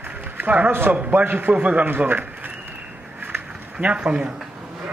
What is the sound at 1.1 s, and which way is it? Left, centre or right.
A man's voice, right.